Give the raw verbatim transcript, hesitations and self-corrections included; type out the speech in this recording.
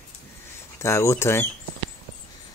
Está a gusto, ¿eh?